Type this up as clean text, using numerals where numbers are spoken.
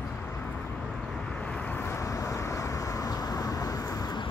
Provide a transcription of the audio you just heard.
(no speech)